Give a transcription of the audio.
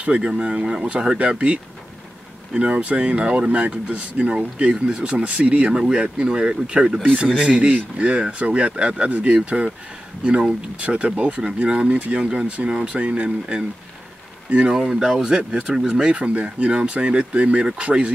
Figure, man. Once I heard that beat, you know what I'm saying? I automatically just, you know, gave him this. It was on the CD. I remember we had, you know, we carried the beats on the CD. Yeah. So we had, I just gave it to, you know, to both of them. You know what I mean? To Young Gunz, you know what I'm saying? And you know, and that was it. History was made from there. You know what I'm saying? They made a crazy